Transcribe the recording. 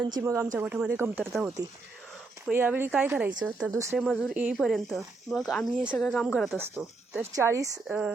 मग आमच्या गोठ्यामध्ये कमतरता होती. मग यावेळी काय करायचं, तर दुसरे मजूर येईपर्यंत मग आम्ही हे सगळं काम करत असतो. तर 40.